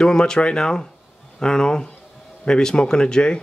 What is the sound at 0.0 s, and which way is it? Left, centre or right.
A man's voice, centre.